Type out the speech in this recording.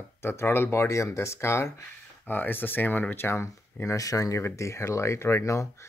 The throttle body on this car is the same one which I'm, you know, showing you with the headlight right now.